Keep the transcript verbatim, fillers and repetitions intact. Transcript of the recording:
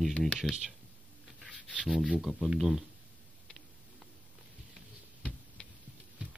Нижнюю часть с ноутбука поддон.